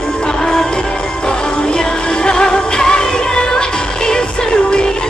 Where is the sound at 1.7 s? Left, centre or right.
Left.